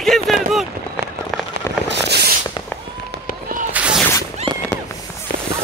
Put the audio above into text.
Kimsiniz dur?